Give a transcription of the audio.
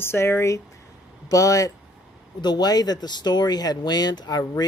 But the way that the story had went, I